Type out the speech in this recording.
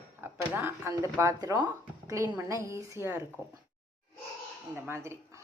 அப்போ தான் அந்த பாத்திரம் க்ளீன் பண்ண ஈஸியாக இருக்கும். இந்த மாதிரி.